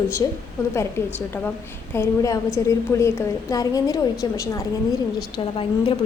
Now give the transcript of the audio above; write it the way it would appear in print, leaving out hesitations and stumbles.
ഒഴിച്ച് ഒന്ന് പുരട്ടി വെച്ചു കേട്ടോ. അപ്പം തൈരും കൂടി ആകുമ്പോൾ ചെറിയൊരു പുളിയൊക്കെ വരും. നാരങ്ങാനീര് ഒഴിക്കാം, പക്ഷേ നാരങ്ങാനീര് എനിക്കിഷ്ടമല്ല, ഭയങ്കര പുളി.